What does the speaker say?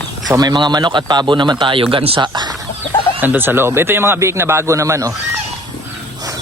So may mga manok at pabo naman tayo, gansa. Nandun sa loob. Ito yung mga biik na bago naman, oh.